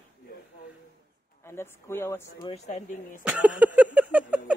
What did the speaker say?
And that's Kuya, what we're standing is Mount.